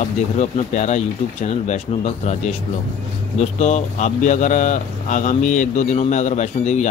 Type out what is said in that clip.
आप देख रहे हो अपना प्यारा यूट्यूब चैनल वैष्णो भक्त राजेश ब्लॉग। दोस्तों, आप भी अगर आगामी एक दो दिनों में अगर वैष्णो देवी।